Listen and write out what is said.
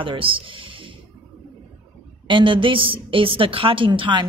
Others. And this is the cutting time.